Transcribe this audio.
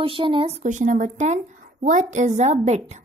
Question is question number 10. What is a bit?